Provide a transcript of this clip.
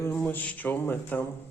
Дивимось, що ми там.